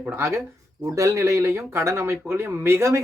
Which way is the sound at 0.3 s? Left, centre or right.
Right.